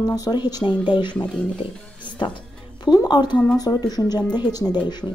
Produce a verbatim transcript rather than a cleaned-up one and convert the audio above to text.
Sonra heç nəyin dəyişmədiyini deyib. Sitat: "Pulum artandan sonra düşüncəmdə heç nə dəyişməyib.